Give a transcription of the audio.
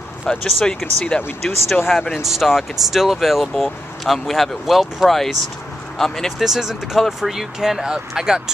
Just so you can see that we do still have it in stock. It's still available. We have it well priced. And if this isn't the color for you, Ken, I got